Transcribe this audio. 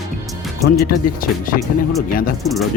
এখন যেটা দেখছেন সেখানে হলো গাঁদা ফুল।